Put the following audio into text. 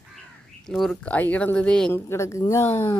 இதில் ஒரு காய் கிடந்தது, எங்கே கிடக்குங்க?